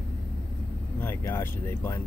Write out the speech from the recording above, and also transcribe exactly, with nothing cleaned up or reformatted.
My gosh, do they blend.